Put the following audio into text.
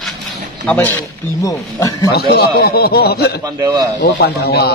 Apa itu? Bimo. Pandawa. Pandawa. Oh, Pandawa.